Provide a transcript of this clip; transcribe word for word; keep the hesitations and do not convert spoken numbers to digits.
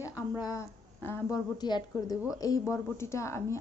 আমরা বরবটি অ্যাড করে দেবো। এই বরবটিটা আমি।